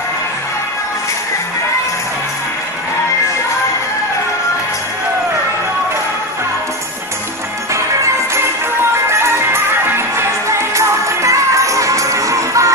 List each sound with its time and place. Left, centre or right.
9.1 s music: right
10.8 s music: right